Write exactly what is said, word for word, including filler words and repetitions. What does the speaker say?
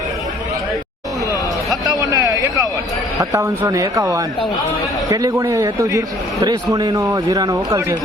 સત્તાવન ને એકાવન. સત્તાવનસો ને એકાવન. કેટલી ગુણી હતું જીરું? ત્રીસ ગુણીનો જીરાનો વકલ છે.